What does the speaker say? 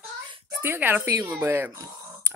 Still got a fever, but